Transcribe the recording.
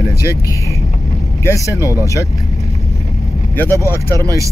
Gelecek. Gelse ne olacak? Ya da bu aktarma.